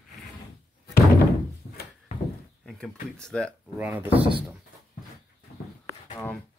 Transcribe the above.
And completes that run of the system.